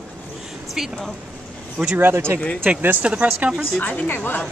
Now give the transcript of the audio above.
Speedball. Would you rather take this to the press conference? I think I would.